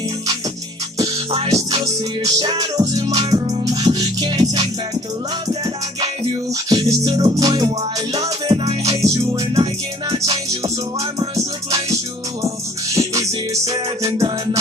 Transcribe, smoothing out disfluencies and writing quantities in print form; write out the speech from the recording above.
I still see your shadows in my room. Can't take back the love that I gave you. It's to the point where I love and I hate you, and I cannot change you, so I must replace you. Oh, easier said than done.